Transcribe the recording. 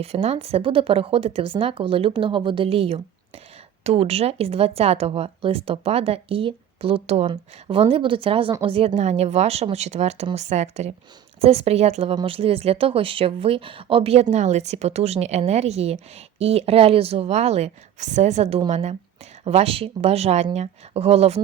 Фінанси буде переходити в знак волелюбного Водолію. Тут же із 20 листопада і Плутон. Вони будуть разом у з'єднанні в вашому четвертому секторі. Це сприятлива можливість для того, щоб ви об'єднали ці потужні енергії і реалізували все задумане, ваші бажання. Головне.